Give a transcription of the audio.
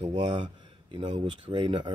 Tawah, you know, was creating the